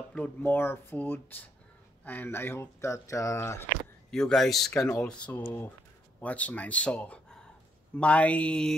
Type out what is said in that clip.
Upload more food, and I hope that you guys can also watch mine. So my